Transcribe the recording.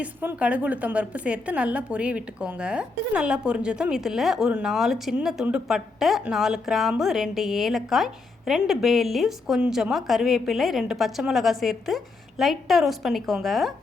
Spoon கடுகு உளுத்தம் பருப்பு சேர்த்து நல்லா பொரிய விட்டுக்கோங்க. இது நல்லா பொரிஞ்சதும் இதில் ஒரு 4 சின்ன துண்டு பட்டை, 4 கிராம்பு, 2 ஏலக்காய், 2 பே லீவ்ஸ், கொஞ்சமாக கருவேப்பிலை, 2 பச்சை மிளகாய் சேர்த்து லைட்டாக ரோஸ்ட் பண்ணிக்கோங்க.